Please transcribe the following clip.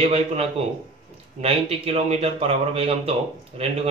వైపునకు 90 km/h వేగంతో 2.